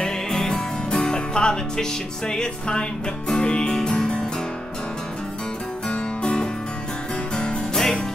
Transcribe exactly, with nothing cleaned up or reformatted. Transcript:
But politicians say it's time to pray. Take